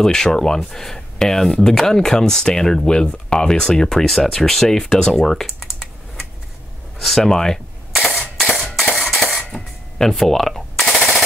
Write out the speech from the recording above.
Really short one. And the gun comes standard with, obviously, your presets. Your safe doesn't work, semi, and full auto.